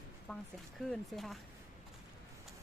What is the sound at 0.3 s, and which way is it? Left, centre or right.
Speech, centre.